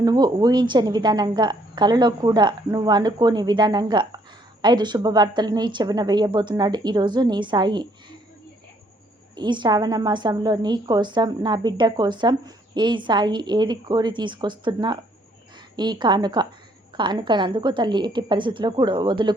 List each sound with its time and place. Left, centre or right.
0.0 s a woman's voice: centre
9.3 s a woman's voice: centre